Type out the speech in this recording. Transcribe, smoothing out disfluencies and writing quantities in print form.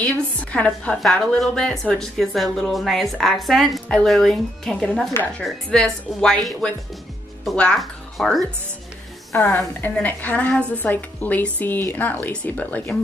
Sleeves kind of puff out a little bit, so it just gives a little nice accent. I literally can't get enough of that shirt. It's this white with black hearts, and then it kind of has this like lacy, not lacy, but like